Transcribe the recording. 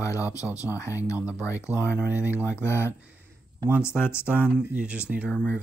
Up so it's not hanging on the brake line or anything like that. Once that's done, you just need to remove